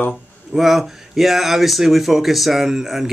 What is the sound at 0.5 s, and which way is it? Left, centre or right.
Speech, centre.